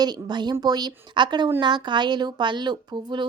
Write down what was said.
భయం పోయి అక్కడ ఉన్న కాయలు, పళ్ళు, పువ్వులు.